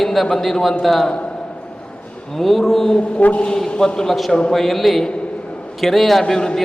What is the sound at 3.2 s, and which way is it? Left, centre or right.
Speech, left.